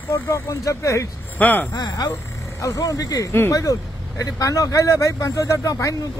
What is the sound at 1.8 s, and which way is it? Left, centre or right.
Speech, left.